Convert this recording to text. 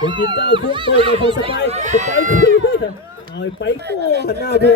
ยังกินเจ้าฟุกโต้มาของสไปสไป เอาไปโอ้หันหน้า